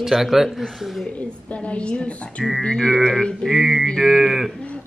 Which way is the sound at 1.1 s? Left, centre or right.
Left.